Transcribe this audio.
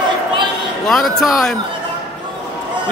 A lot of time.